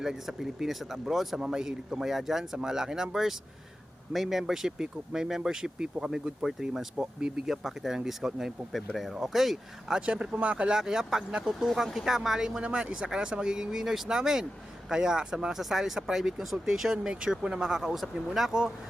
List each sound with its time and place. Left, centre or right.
0.0 s speech: centre
6.9 s speech: centre
7.4 s speech: centre
8.7 s speech: centre
9.9 s speech: centre
10.8 s speech: centre
12.6 s speech: right
15.5 s speech: centre